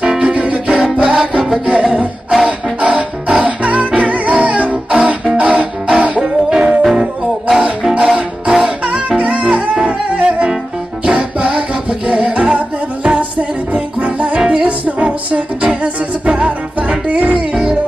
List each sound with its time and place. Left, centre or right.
0.0 s music: right
0.3 s music: right
6.2 s music: centre
7.9 s music: right
17.5 s music: centre